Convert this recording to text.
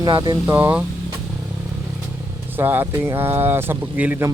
Natin to sa ating sa gilid ng